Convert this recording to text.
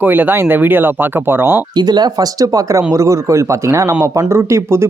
கோயிலை தான் இந்த வீடியோவில் பார்க்க போகிறோம். இதில் ஃபர்ஸ்ட் பார்க்குற முருகர் கோயில் பார்த்தீங்கன்னா நம்ம பண்ருட்டி புது